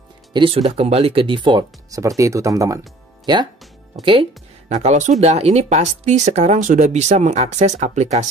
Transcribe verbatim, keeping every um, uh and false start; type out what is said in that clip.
Jadi sudah kembali ke default seperti itu teman-teman. Ya, oke. Nah, kalau sudah, ini pasti sekarang sudah bisa mengakses aplikasi.